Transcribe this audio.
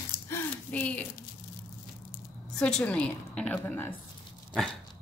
The switch with me and open this.